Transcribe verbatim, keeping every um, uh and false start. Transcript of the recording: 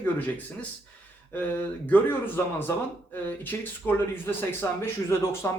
Göreceksiniz. Ee, görüyoruz zaman zaman e, içerik skorları yüzde seksen beş, yüzde doksan.